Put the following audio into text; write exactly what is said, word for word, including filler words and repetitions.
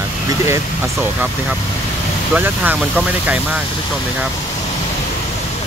บี ที เอส อโศกครับนี่ครับ ระยะทางมันก็ไม่ได้ไกลมากท่านผู้ชมนะครับ